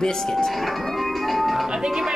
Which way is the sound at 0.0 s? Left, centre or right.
Left.